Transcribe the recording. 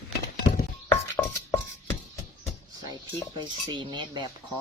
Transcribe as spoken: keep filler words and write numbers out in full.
ใส่พริกไปสี่เม็ดแบบขอ